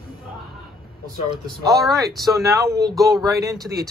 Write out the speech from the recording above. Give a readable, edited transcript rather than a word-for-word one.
We'll start with the small. All right, so now we'll go right into the